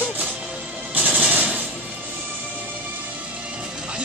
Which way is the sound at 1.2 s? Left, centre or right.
Right.